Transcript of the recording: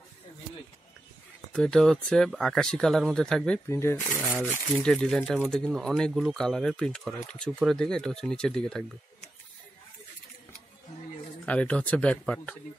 তো এটা হচ্ছে আকাশি কালার মধ্যে থাকবে প্রিন্টের, আর প্রিন্টের ডিজাইনটার মধ্যে কিন্তু অনেকগুলো কালারের প্রিন্ট করা। এটা হচ্ছে উপরের দিকে, এটা হচ্ছে নিচের দিকে থাকবে। আর এটা হচ্ছে ব্যাক পার্ট।